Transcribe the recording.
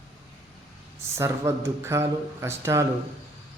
సర్వ దుఃఖాలు, కష్టాలు.